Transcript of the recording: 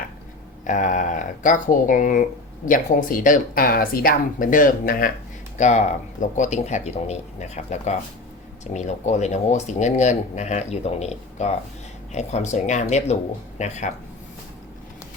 ก็คงยังคงสีเดิมสีดำเหมือนเดิมนะฮะ ก็โลโก้ ThinkPad อยู่ตรงนี้นะครับ แล้วก็ จะมีโลโก้ Lenovo สีเงินเงินนะฮะอยู่ตรงนี้ก็ให้ความสวยงามเรียบหรูนะครับ